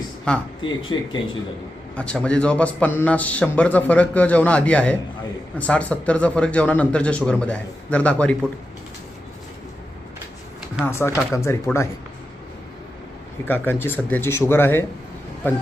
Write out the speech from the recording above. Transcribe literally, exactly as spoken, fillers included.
हां. ती एकशे एक्क्याऐंशी झाली. अच्छा, म्हणजे जवळपास पन्नास शंभरचा फरक जेवणाआधी आहे आहे. आणि साठ सत्तरचा फरक जेवणानंतरच्या शुगरमध्ये आहे. जर दाखवा रिपोर्ट. हा असा काकांचा रिपोर्ट आहे. ही काकांची सध्याची शुगर आहे.